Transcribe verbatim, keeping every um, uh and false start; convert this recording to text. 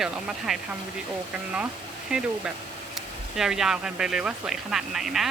ดี๋ยวเรามาถ่ายทำวิดีโอกันเนาะให้ดูแบบ ยาวๆกันไปเลยว่าสวยขนาดไหนนะ